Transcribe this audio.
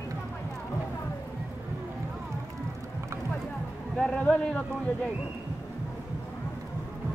Te enredó el hilo tuyo, Jason.